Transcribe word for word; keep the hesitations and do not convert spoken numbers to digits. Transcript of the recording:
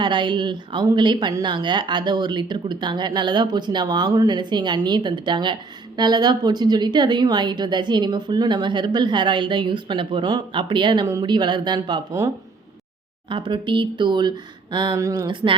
Hair oil அவங்களே பண்ணாங்க. அதை ஒரு லிட்டர் கொடுத்தாங்க. நல்லதாக போச்சு. நான் வாங்கணும்னு நினச்சி எங்கள் அண்ணியே தந்துட்டாங்க. நல்லதாக போச்சுன்னு சொல்லிட்டு அதையும் வாங்கிட்டு வந்தாச்சு. இனிமேல் ஃபுல்லும் நம்ம herbal hair oil தான் யூஸ் பண்ண போகிறோம். அப்படியா நம்ம முடி வளருதான்னு பார்ப்போம். அப்புறம் டீ தூள், ஸ்நாக்ஸ்.